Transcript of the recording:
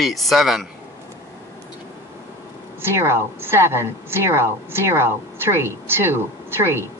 7. 0 7 0 0 3 2 3.